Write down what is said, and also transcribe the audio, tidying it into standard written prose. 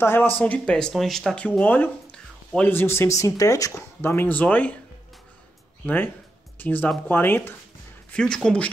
A relação de peças. Então a gente tá aqui o óleo, óleozinho semissintético da Amsoil, né? 15W40, fio de combustível.